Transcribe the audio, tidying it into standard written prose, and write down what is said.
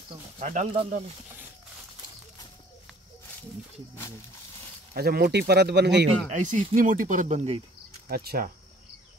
हाँ, डाल डाल डाल। अच्छा, मोटी परत बन गई होगी। ऐसी इतनी मोटी परत बन गई थी। अच्छा।